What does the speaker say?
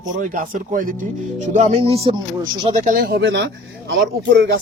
পরে ওই গাছের কোয়ালিটি শুধু আমি নিচে শসা দেখালে হবে না, আমার উপরের গাছ।